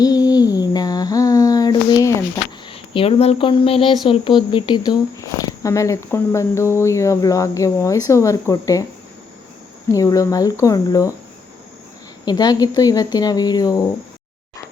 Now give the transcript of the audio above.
ನೀನ ಹಾಡುವೆ ಅಂತ. ಇವಳು ಮಲ್ಕೊಂಡ್ಮೇಲೆ ಸ್ವಲ್ಪ ಹೊತ್ತು ಬಿಟ್ಟಿದ್ದು, ಆಮೇಲೆ ಎತ್ಕೊಂಡು ಬಂದು ಈ ವ್ಲಾಗ್ಗೆ ವಾಯ್ಸ್ ಓವರ್ ಕೊಟ್ಟೆ. ಇವಳು ಮಲ್ಕೊಂಡ್ಳು. ಇದಾಗಿತ್ತು ಇವತ್ತಿನ ವೀಡಿಯೋ.